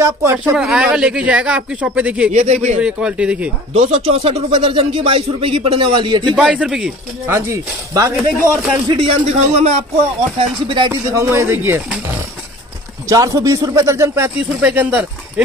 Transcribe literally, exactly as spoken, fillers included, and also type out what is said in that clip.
आपको कस्टमर आएगा लेके जाएगा आपकी शॉप पे। देखिए ये देखिए क्वालिटी देखिए, दो सौ चौसठ रुपए दर्जन की बाईस रुपए की पड़ने वाली है, ठीक है, बाईस रुपए की। हाँ जी। बाकी देखिए और फैंसी डिजाइन दिखाऊंगा मैं आपको और फैंसी वैरायटी दिखाऊंगा। ये देखिए चार सौ बीस रुपए दर्जन पैंतीस रुपए के अंदर।